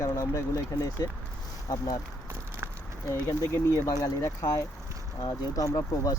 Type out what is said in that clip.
কারণ আমরা এগুলো এখানে এসে আপনার এখান থেকে নিয়ে বাঙালিরা খায়। যেহেতু আমরা প্রবাসী।